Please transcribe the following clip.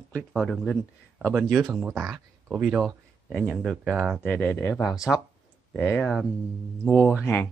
Click vào đường link ở bên dưới phần mô tả của video để nhận được để vào shop để mua hàng.